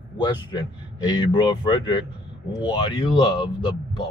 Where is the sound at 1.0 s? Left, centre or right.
Centre.